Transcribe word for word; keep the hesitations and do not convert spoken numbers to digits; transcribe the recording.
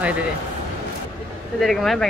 Oh, itu dia. Itu dari kemarin pengen.